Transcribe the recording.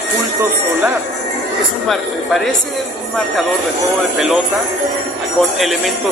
Culto solar. Parece un marcador de juego de pelota con elementos.